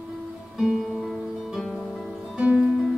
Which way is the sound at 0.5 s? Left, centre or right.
Centre.